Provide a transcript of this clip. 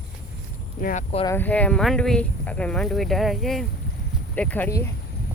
ને આ કોરા હે માંડવી, આપણે માંડવી ઢાળા છે, દેખાડીએ.